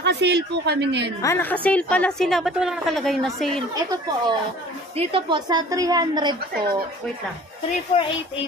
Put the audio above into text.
Naka-sale po kami ngayon. Ah, naka-sale pala sila. Ba't walang nakalagay na sale? Ito po, oh. Dito po, sa 300 po. Wait lang. 3488.